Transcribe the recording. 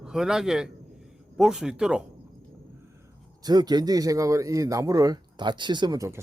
흔하게 볼 수 있도록 저 개인적인 생각으로 이 나무를 다 치으면 좋겠습니다.